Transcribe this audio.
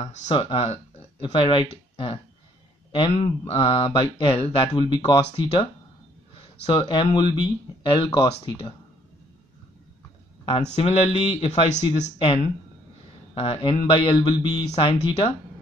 So if I write m by L, that will be cos theta. So m will be L cos theta. And similarly, if I see this n, n by L will be sine theta.